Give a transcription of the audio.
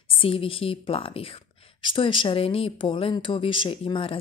Sivih i plavih. Što je šareniji polen, to više ima.